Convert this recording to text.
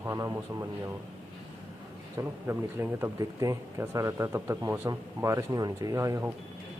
सुहाना मौसम बन गया हुआ। चलो जब निकलेंगे तब देखते हैं कैसा रहता है। तब तक मौसम, बारिश नहीं होनी चाहिए, I hope.